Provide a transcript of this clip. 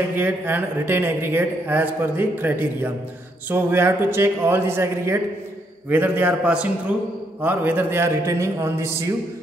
Aggregate and retain aggregate as per the criteria. So we have to check all these aggregate, whether they are passing through or whether they are retaining on the sieve.